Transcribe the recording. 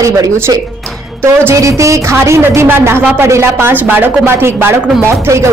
વળ્યું છે. તો જે રીતે ખારી નદીમાં નાહવા પડેલા 5 બાળકોમાંથી એક બાળકનું મોત થઈ ગયું.